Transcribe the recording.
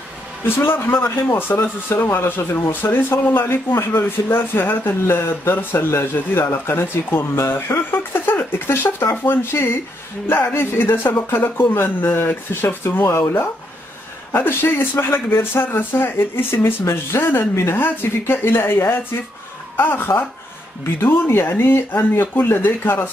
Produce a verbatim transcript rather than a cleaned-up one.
بسم الله الرحمن الرحيم، والصلاة والسلام على أشرف المرسلين. سلام الله عليكم أحبابي في الله في هذا الدرس الجديد على قناتكم حوحو. اكتشفت عفوا شيء لا أعرف إذا سبق لكم أن اكتشفتموه أو لا. هذا الشيء يسمح لك بإرسال رسائل إس إم إس مجانا من هاتفك إلى أي هاتف آخر بدون يعني أن يكون لديك رصيد.